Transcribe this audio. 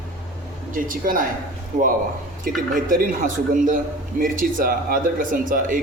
जे चिकन आहे, वा वा, किती बेहतरीन हा सुगंध मिरचीचा, अद्रक लसणचा एक.